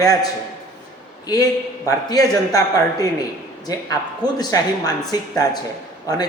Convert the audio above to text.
છે. એ ભારતીય જનતા પાર્ટીની જે આપખુદશાહી માનસિકતા છે અને